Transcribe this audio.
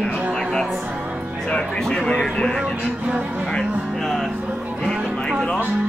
Like that's so I appreciate what you're doing. You know? All right, do you need the mic at all?